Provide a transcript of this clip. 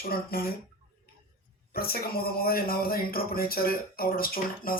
Student நான். ப்ரெஸ்ஸுக்கு முத முத என்ன அவர் தான் இன்ட்ரோ பண்ணி வச்சார். அவரோட ஸ்டூடெண்ட் நான்.